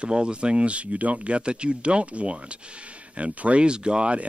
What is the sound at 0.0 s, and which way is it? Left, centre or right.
Speech, right.